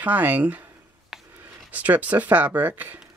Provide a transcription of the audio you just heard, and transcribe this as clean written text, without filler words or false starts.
Tying strips of fabric.